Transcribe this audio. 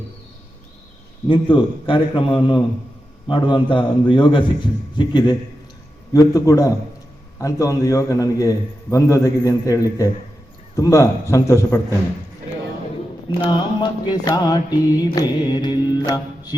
ನಿಂತು ಕಾರ್ಯಕ್ರಮವನ್ನು ಮಾಡುವಂಥ ಒಂದು ಯೋಗ ಸಿಕ್ಕಿದೆ. ಇವತ್ತು ಕೂಡ ಅಂಥ ಒಂದು ಯೋಗ ನನಗೆ ಬಂದೊದಗಿದೆ ಅಂತ ಹೇಳಲಿಕ್ಕೆ ತುಂಬ ಸಂತೋಷ ಪಡ್ತೇನೆ. ನಾಮಕ್ಕೆ ಸಾಟಿ ಬೇರಿಲ್ಲ.